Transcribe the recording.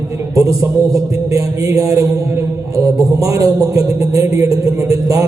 പൊതുസമൂഹത്തിന്റെ അംഗീകാരവും ബഹുമാനവും ഒക്കെ അതിന് നേടിയെടുക്കുന്നതിൽ.